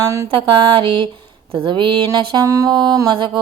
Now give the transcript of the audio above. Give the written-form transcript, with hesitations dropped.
अंतकारी तुझ विन शंभो मज.